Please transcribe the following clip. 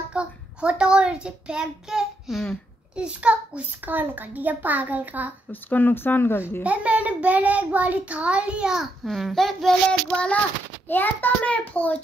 को होटल से फेंक के इसका नुकसान कर दिया पागल का। उसका नुकसान कर दिया। फिर मैंने ब्लैक वाली था लिया, मैंने ब्लैक वाला लिया तो मेरे फौज।